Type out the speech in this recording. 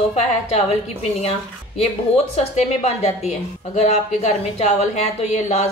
तोहफा है चावल की पिनियाँ, ये बहुत सस्ते में बन जाती है। अगर आपके घर में चावल हैं तो ये।